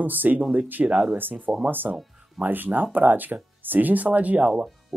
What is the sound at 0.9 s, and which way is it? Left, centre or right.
Speech, right.